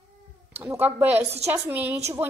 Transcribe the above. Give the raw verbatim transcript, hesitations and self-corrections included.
Ну, как бы сейчас у меня ничего